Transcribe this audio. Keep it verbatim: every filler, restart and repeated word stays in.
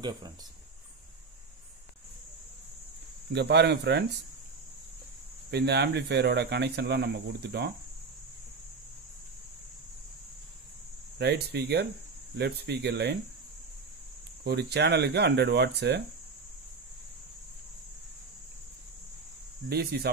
Okay friends, இங்கே பாருங்கள் friends, இப்போ இந்த ஆம்பிளிஃபையரோட கனெக்ஷன்லாம் நம்ம கொடுத்துட்டோம். Right speaker, left speaker line, ஒரு சேனலுக்கு hundred watts DC.